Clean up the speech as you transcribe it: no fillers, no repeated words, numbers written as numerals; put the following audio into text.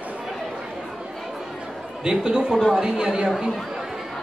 देख तो लो, फोटो आ रही नहीं आ रही आपकी।